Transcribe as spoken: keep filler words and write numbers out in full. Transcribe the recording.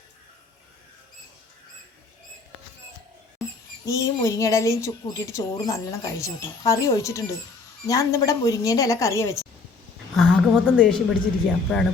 നീ ഈ മുരിങ്ങയുടെ ഇലയും കൂട്ടിയിട്ട് ചോറ് നല്ലോണം കഴിച്ചു കേട്ടോ. കറി ഒഴിച്ചിട്ടുണ്ട്. ഞാൻ ഇന്നിവിടെ മുരിങ്ങേന്റെ ഇല കറിയാണ് വെച്ചത്. ആകെ മൊത്തം ദേഷ്യം പിടിച്ചിരിക്കുക. അപ്പോഴാണ്.